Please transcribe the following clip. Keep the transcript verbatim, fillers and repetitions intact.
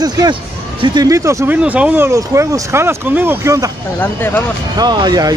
Es que si te invito a subirnos a uno de los juegos, ¿jalas conmigo? ¿Qué onda? Adelante, vamos. Ay, ay.